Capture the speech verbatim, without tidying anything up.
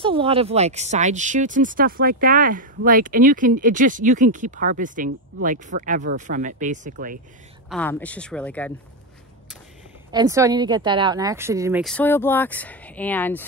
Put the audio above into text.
A lot of like side shoots and stuff like that. Like, and you can, it just, you can keep harvesting like forever from it basically. Um, it's just really good. And so I need to get that out, and I actually need to make soil blocks and